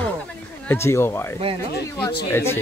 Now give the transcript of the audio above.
Es chivo, vaya. Bueno. Es chivo.